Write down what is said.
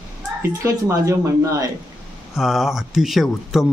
इतकंच माझं म्हणणं आहे. अतिशय उत्तम.